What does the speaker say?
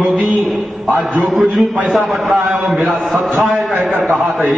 होगी। आज जो कुछ भी पैसा बट रहा है वो मेरा सदका है कहकर कहा था।